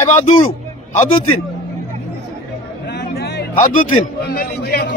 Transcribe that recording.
Adhuru, adhu thïn. Adhu thïn.